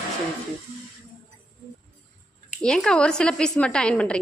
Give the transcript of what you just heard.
சரி சரி. ஏன்க்கா ஒரு சில பீஸ் மட்டும் அயன் பண்ணுறீங்க?